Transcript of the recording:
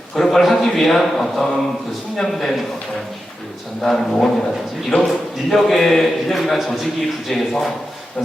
그런 걸 하기 위한 어떤 그 숙련된 어떤 그 전담 요원이라든지 이런 인력이나 조직이 부재해서.